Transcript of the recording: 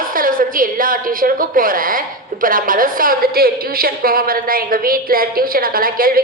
செலவு செஞ்சு எல்லா டியூஷனுக்கும் போறேன். இப்போ நான் மதரசா வந்துட்டு டியூஷன் போகாம இருந்தா எங்க வீட்டுல டியூஷனுக்கெல்லாம் கேள்வி.